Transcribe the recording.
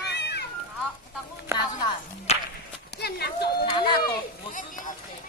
好，拿出来。拿那个。